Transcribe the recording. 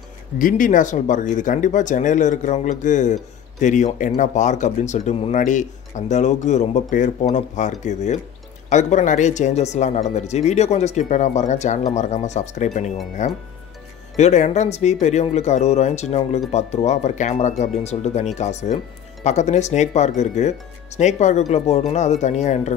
கிண்டி national park இது கண்டிப்பாக சென்னையில் இருக்கிறவங்களுக்கு தெரியும் என்ன பார்க் அப்படின்னு சொல்லிட்டு. முன்னாடி அந்த அளவுக்கு ரொம்ப பேர் போன பார்க் இது. அதுக்கப்புறம் நிறைய சேஞ்சஸ்லாம் நடந்துருச்சு. வீடியோ கொஞ்சம் ஸ்கிப் பண்ணால் பாருங்கள், சேனலை மறக்காமல் சப்ஸ்கிரைப் பண்ணிக்கோங்க. இதோட என்ட்ரன்ஸ் ஃபீ பெரியவங்களுக்கு 60 ரூபாயும் சின்னவங்களுக்கு 10 ரூபா. அப்புறம் கேமராக்கு அப்படின்னு சொல்லிட்டு தனி காசு. பக்கத்துலேயே ஸ்னேக் பார்க் இருக்குது. ஸ்னேக் பார்க்குக்குள்ளே போகணுன்னா அது தனியாக என்ட்ரன்ஸ்.